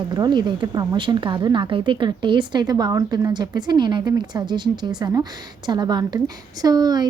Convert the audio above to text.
Egg roll. ఇదైతే promotion కాదు, నాకైతే ఇక్కడ టేస్ట్ అయితే బాగుంటుందని చెప్పేసి నేనైతే మీకు సజెషన్ చేశాను, చాలా బాగుంటుంది. సో.